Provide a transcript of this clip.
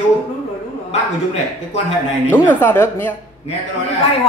Đúng rồi, đúng rồi. Bác của chúng này, cái quan hệ này đúng là sao được mẹ. Nghe tôi nói này.